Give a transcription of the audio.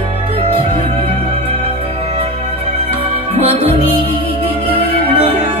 時窓に。